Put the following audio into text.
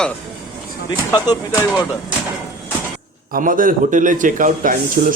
বিখ্যাত পিটাই বড়া। আমাদের হোটেলে check out time ছিল।